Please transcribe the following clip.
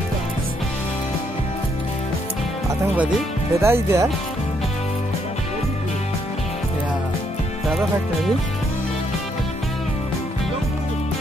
आतंकवादी Where is there? Yeah, Dada factory.